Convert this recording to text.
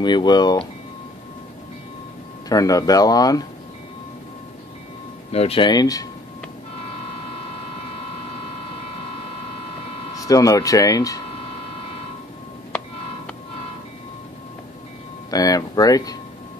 We will turn the bell on. No change. Still no change. Dynamic brake.